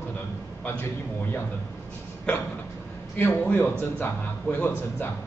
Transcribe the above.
可能完全一模一样的，因为我会有增长啊，我也会有成长。